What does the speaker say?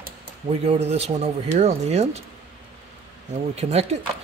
We go to this one over here on the end and we connect it.